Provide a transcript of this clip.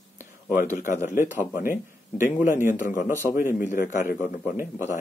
ओबायदुल कादरले थप भने डेंगूलाई नियन्त्रण गर्न सबैले मिलेर कार्य गर्नुपर्ने बताए।